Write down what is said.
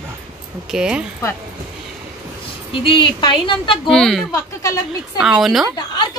Okay. Super. ఇది పైన అంతా గోల్డ్ ఒక్క కలర్ మిక్స్. అవును. డార్క్.